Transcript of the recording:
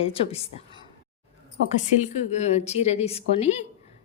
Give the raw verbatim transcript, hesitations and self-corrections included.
చూపిస్తా. ఒక సిల్క్ చీర తీసుకొని.